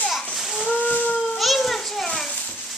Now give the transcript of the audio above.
Rainbow dress.